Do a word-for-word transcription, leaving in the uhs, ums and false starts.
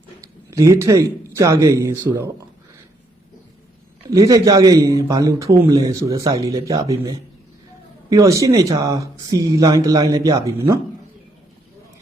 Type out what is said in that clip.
လေးထိပ်ကျခဲ့ရင်ဆိုတော့လေးထိပ်ကျခဲ့ရင်ဘာလို့ထိုးမလဲဆိုတဲ့ site လေးလည်းပြပေးမယ်ပြီးတော့ရှစ်နှစ်ချာ C line တစ် line လည်းပြပေးမယ်နော်။